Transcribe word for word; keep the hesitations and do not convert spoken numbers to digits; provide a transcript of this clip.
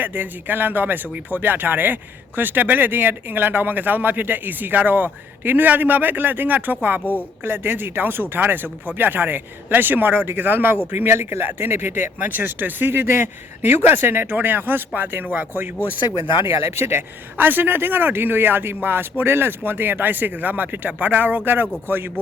အသင်းဆီကမ်းလှမ်းသွားမယ်ဆိုပြီးဖော်ပြထားတယ်။ Crystal Palace အသင်းရဲ့အင်္ဂလန်တောင်ပံကစားသမားဖြစ်တဲ့ E C ကတော့ဒီနွေရာသီမှာပဲကလပ်အသင်းကထွက်ခွာဖို့ကလပ်အသင်းဆီတောင်းဆိုထားတယ်ဆိုပြီးဖော်ပြထားတယ်။လက်ရှိမှာတော့ဒီကစားသမားကို Premier League ကလပ်အသင်းတွေဖြစ်တဲ့ Manchester City အသင်း၊ Newcastle နဲ့ Tottenham Hotspur အသင်းတို့ကခေါ်ယူဖို့စိတ်ဝင်စားနေရလဲဖြစ်တယ်။ Arsenal အသင်းကတော့ဒီနွေရာသီမှာ Sporting Lisbon အသင်းရဲ့တိုက်စစ်ကစားသမားဖြစ်တဲ့ Bernardo ကတော့ကိုခေါ်ယူဖို့